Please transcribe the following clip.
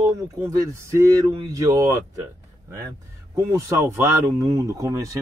Como convencer um idiota, né? Como salvar o mundo convencendo.